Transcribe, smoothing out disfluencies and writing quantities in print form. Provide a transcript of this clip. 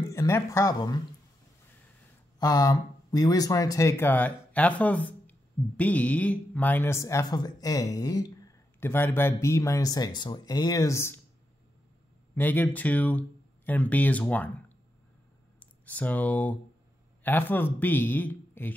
In that problem, we always want to take f of b minus f of a divided by b minus a. So a is negative 2 and b is 1. So f of b,